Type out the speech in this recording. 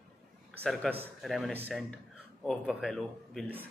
Circus reminiscent of Buffalo Bill's.